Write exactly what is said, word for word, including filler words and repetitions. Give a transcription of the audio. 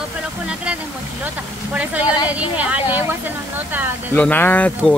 Pero con las grandes mochilotas. Por eso yo le dije, a legua se nos nota de lo naco.